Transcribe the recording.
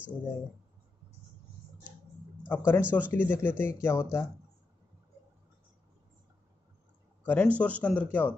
हो जाएगा। अब करंट सोर्स के लिए देख लेते हैं क्या होता है। करंट सोर्स के अंदर क्या होता है।